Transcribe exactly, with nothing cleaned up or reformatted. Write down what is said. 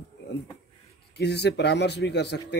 किसी से परामर्श भी कर सकते।